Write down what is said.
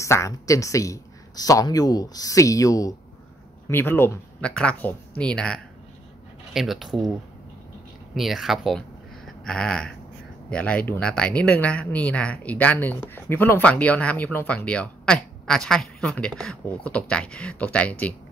3 Gen 4 2U 4U มีพัดลมนะครับผมนี่นะฮะ M.2 นี่นะครับผม เดี๋ยวไล่ดูหน้าตานิดนึงนะนี่นะอีกด้านหนึ่งมีพัดลมฝั่งเดียวนะมีพัดลมฝั่งเดียวเอ้ยใช่ฝั่งเดียวโอ้ก็ตกใจตกใจจริงๆ